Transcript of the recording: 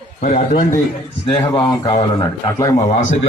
మరి అటువంటి స్నేహభావం కావాలన్నాడు. అట్లాగే మా వాసవి.